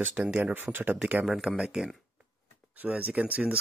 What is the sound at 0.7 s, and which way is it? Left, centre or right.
Speech, right.